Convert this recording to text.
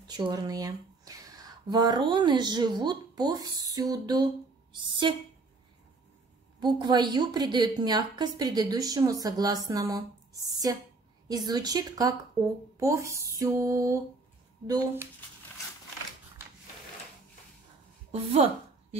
Черные. Вороны живут повсюду. С. Буква Ю придает мягкость предыдущему согласному. С. И звучит как У. Повсюду. В.